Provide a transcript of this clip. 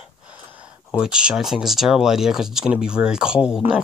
which I think is a terrible idea because it's going to be very cold next.